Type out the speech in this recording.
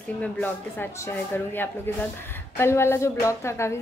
मैं ब्लॉग के साथ शेयर करूँगी आप लोग के साथ। कल वाला जो ब्लॉग था काफ़ी।